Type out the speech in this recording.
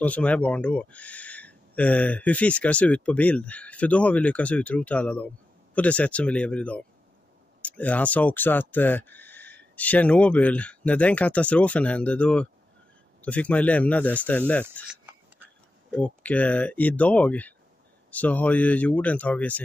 De som är barn då. Hur fiskar ser ut på bild. För då har vi lyckats utrota alla dem. På det sätt som vi lever idag. Han sa också att Tjernobyl, när den katastrofen hände, då fick man ju lämna det stället. Och idag så har ju jorden tagit sin